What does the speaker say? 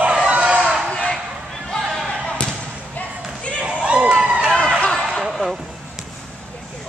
Uh-oh.